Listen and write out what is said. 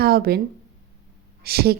খাওয়াবেন সে।